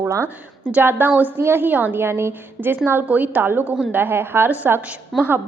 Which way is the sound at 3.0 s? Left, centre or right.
Right.